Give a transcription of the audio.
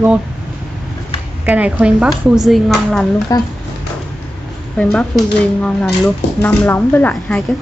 Gold. Cây này khoen bắp Fuji ngon lành luôn các anh. Khoen bắp Fuji ngon lành luôn, 5 lóng với lại hai cái.